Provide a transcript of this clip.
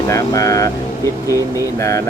Namādiṭṭhini